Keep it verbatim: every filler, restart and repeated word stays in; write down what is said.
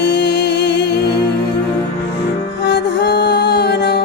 আধার।